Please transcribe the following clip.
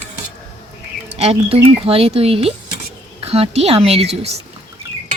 একদম ঘরে তৈরি খাঁটি আমের জুস।